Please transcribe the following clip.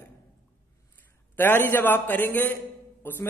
तैयारी जब आप करेंगे उसमें।